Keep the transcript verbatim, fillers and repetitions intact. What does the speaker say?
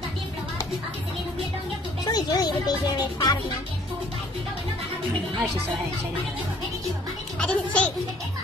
Surely Julie would be very proud of me. No, she saw how you cheated. I didn't cheat.